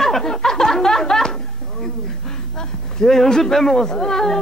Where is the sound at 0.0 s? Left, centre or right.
Centre.